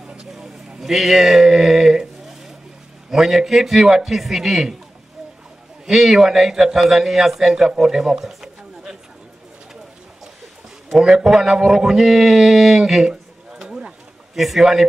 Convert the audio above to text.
Ndiye mwenyekiti wa TCD, hii wanaita Tanzania Center for Democracy. Kumekuwa na vurugu nyingi kisiwani.